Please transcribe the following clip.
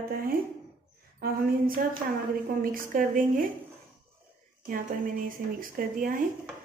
है। अब हम इन सब सामग्री को मिक्स कर देंगे। यहाँ पर मैंने इसे मिक्स कर दिया है।